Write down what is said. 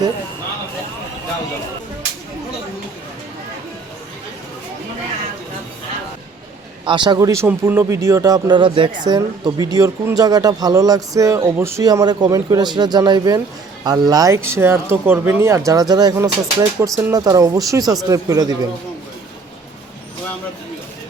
আশা করি সম্পূর্ণ ভিডিওটা আপনারা দেখছেন। তো ভিডিওর কোন জায়গাটা ভালো লাগছে অবশ্যই আমারে কমেন্ট করে সেটা জানাইবেন, আর লাইক শেয়ার তো করবেনই। আর যারা যারা এখনও সাবস্ক্রাইব করছেন না তারা অবশ্যই সাবস্ক্রাইব করে দিবেন।